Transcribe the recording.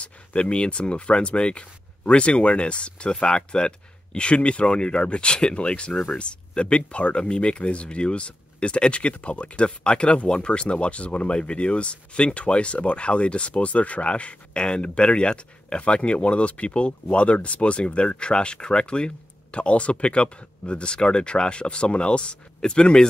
that me and some friends make, raising awareness to the fact that you shouldn't be throwing your garbage in lakes and rivers. A big part of me making these videos is to educate the public. If I could have one person that watches one of my videos think twice about how they dispose of their trash, and better yet, if I can get one of those people, while they're disposing of their trash correctly, to also pick up the discarded trash of someone else, it's been amazing.